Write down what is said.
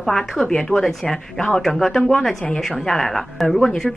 花特别多的钱，然后整个灯光的钱也省下来了。如果你是。